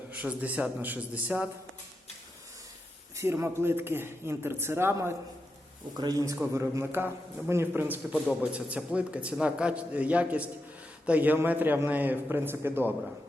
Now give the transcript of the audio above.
60 на 60. Фірма плитки Інтерцерама, українського виробника. Мені, в принципі, подобається ця плитка, ціна, якість та геометрія в неї, в принципі, добра.